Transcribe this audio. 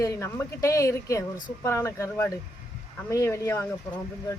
சரி, நம்மக்கிட்டே இருக்கே ஒரு சூப்பரான கருவாடு, நம்மையே வெளியே வாங்க போகிறோம் அப்படின்னு சொல்லிட்டு.